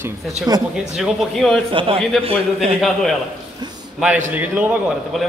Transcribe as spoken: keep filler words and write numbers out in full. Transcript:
Você chegou um pouquinho, você chegou um pouquinho antes, um pouquinho depois de eu ter ligado ela. Mas a gente liga de novo agora, não tem problema.